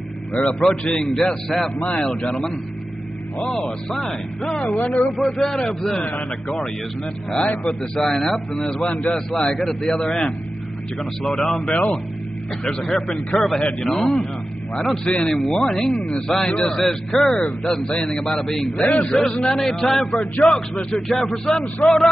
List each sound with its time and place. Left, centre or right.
0.5 s a man's voice: centre
1.8 s a man's voice: centre
3.9 s a man's voice: centre
7.2 s a man's voice: centre
15.0 s a man's voice: centre
15.3 s a man's voice: centre
16.8 s a man's voice: centre